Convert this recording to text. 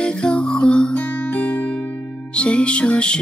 篝火？谁说是？